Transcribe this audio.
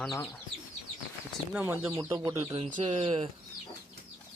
ஆனால் சின்ன மஞ்சள் முட்டை போட்டுக்கிட்டு இருந்துச்சு.